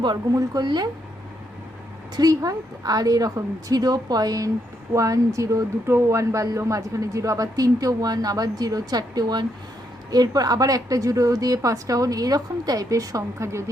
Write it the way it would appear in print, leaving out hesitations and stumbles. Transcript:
বর্গমূল করলে 3 হয়। আর এরকম 0.10, দুটো ওয়ান বাড়লো, মাঝখানে জিরো, আবার তিনটে ওয়ান, আবার জিরো, চারটে ওয়ান, এরপর আবার একটা জিরো দিয়ে পাঁচটা ওয়ান, এরকম টাইপের সংখ্যা যদি।